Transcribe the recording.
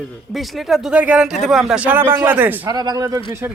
20 litre দুধের guarantee দেবো আমরা সারা বাংলাদেশ। সারা বাংলাদেশ 20-এর।